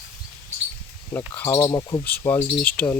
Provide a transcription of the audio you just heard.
અને ખાવામાં ખૂબ સ્વાદિષ્ટ.